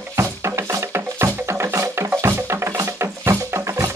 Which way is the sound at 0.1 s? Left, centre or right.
Right.